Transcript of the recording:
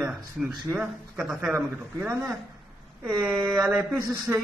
Στην ουσία και καταφέραμε και το πήρανε. Αλλά επίσης.